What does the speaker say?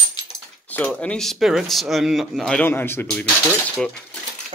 So any spirits, I don't actually believe in spirits, but.